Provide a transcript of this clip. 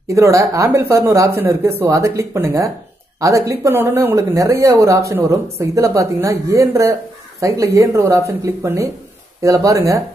இதோட ஆம்பிள்ஃபயர்னு ஒரு ஆப்ஷன் இருக்கு. ஸோ அதை கிளிக் பண்ணுங்க. அதை கிளிக் பண்ண உடனே உங்களுக்கு நிறைய ஒரு ஆப்ஷன் வரும். ஸோ இதுல பாத்தீங்கன்னா ஏன்ற சைட்ல ஏன்ற ஒரு ஆப்ஷன் கிளிக் பண்ணி இதுல பாருங்க.